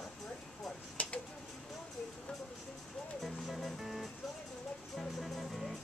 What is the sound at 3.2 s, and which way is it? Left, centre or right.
Music, centre.